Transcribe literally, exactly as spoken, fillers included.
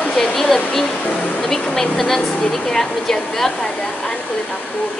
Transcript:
Jadi lebih lebih ke maintenance, jadi kayak menjaga keadaan kulit aku.